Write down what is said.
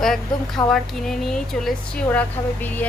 একদম খাবার কিনে নিয়েই চলে এসেছি, ওরা খাবে বিরিয়ানি।